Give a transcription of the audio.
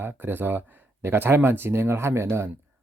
그래서 내가 잘만 진행을 하면은